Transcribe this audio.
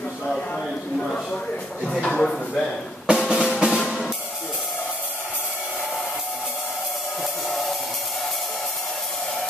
You start playing too much, it takes away from the band.